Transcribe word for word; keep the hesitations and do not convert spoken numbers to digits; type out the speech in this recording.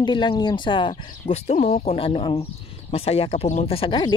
Hindi lang yun sa gusto mo kung ano ang masaya ka pumunta sa garden.